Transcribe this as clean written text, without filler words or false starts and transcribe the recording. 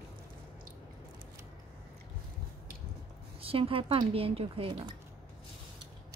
掀开半边就可以了。